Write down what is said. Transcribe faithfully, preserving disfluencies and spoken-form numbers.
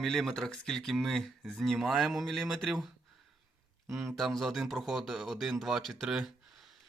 Міліметрах, скільки ми знімаємо міліметрів. М, Там за один проход один, два чи три.